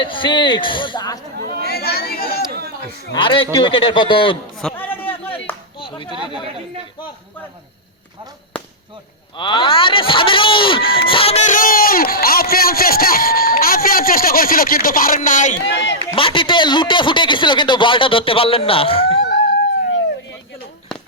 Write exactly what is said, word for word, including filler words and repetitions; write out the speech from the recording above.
Six. আরো একটি উইকেটের পতন। আরে সামিরুল, সামিরুল আপ্রাণ চেষ্টা, আপ্রাণ চেষ্টা করছিল কিন্তু পারেন নাই। মাটিতে লুটে ফুটে গেছিল কিন্তু বলটা ধরতে পারলেন না।